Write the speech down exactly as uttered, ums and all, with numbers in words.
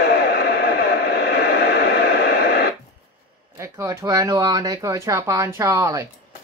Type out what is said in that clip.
Echo twenty-one, Echo Japan Charlie.